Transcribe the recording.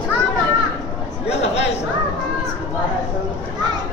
يلا فايزة.